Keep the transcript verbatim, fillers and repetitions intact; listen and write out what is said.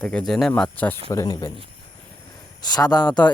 থেকে জেনে মাছ চাষ করে নেবেন। সাধারণত।